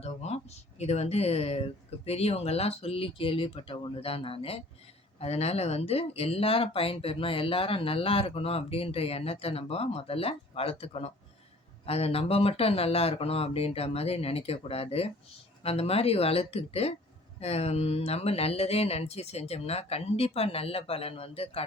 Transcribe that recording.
உதவும். இது வந்து பெரியவங்கெல்லாம் சொல்லி கேள்விப்பட்ட ஒன்று தான் நான். அதனால் வந்து எல்லாரும் பயன்பெறணும், எல்லாரும் நல்லா இருக்கணும் அப்படின்ற எண்ணத்தை நம்ம முதல்ல வளர்த்துக்கணும். அதை நம்ம மட்டும் நல்லா இருக்கணும் அப்படின்ற மாதிரி நினைக்கக்கூடாது. அந்த மாதிரி வளர்த்துக்கிட்டு நம்ம நல்லதே நினச்சி செஞ்சோம்னா கண்டிப்பாக நல்ல பலன் வந்து.